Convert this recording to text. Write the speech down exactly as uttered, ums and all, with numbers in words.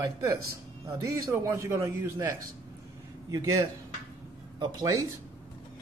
Like this. Now these are the ones you're gonna use next. You get a plate.